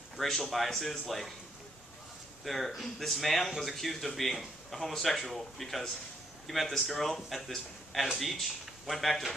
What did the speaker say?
Racial biases, like this man was accused of being a homosexual because he met this girl at a beach, went back to